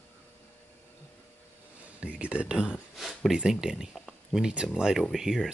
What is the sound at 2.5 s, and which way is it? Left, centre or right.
Speech, centre.